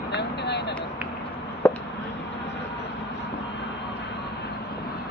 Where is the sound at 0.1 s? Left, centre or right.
Left.